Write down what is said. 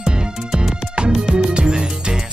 Do that dance.